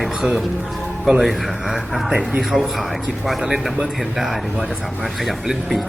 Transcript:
เพิ่ม ก็เลยหานักเตะที่เข้าข่ายคิดว่าจะเล่น number 10 ได้ หรือว่าจะสามารถขยับเล่นปีก